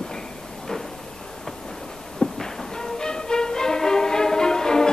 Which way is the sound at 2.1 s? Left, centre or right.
Centre.